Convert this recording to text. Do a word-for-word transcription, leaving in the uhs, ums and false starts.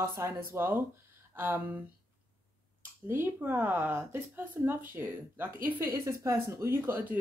Sign as well. Um, Libra, this person loves you. Like, if it is this person, all you got to do